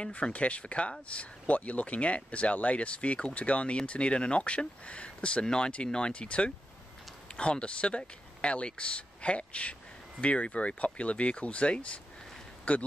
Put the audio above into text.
From Cash for Cars. What you're looking at is our latest vehicle to go on the internet in an auction. This is a 1992 Honda Civic LX hatch. Very, very popular vehicles these. Good.